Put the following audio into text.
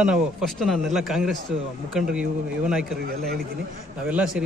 ನಾವು ಫಸ್ಟ್ ನಾನೆಲ್ಲ ಕಾಂಗ್ರೆಸ್ ಮುಖಂಡರಿಗೆ, ಯುವ ನಾಯಕರಿಗೆ ಎಲ್ಲ ಹೇಳಿದ್ದೀನಿ, ನಾವೆಲ್ಲ ಸೇರಿ.